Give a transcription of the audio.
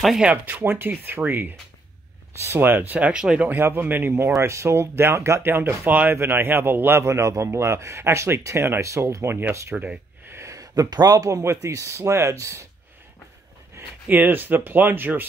I have 23 sleds. Actually, I don't have them anymore. I got down to 5, and I have 11 of them left. Actually, 10. I sold one yesterday. The problem with these sleds is the plunger.